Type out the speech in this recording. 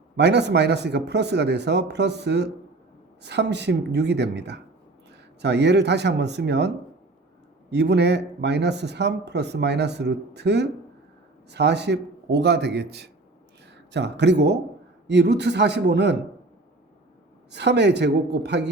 마이너스 마이너스니까 플러스가 돼서 플러스 36이 됩니다. 자, 얘를 다시 한번 쓰면 2분의 마이너스 3 플러스 마이너스 루트 45가 되겠지. 자, 그리고 이 루트 45는 3의 제곱 곱하기.